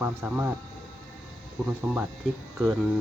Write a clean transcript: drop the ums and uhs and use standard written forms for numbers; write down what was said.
ความสามารถ คุณสมบัติที่เกิน